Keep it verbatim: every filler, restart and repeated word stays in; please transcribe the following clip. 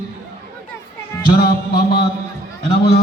জনাব মোহাম্মদ এনামুল।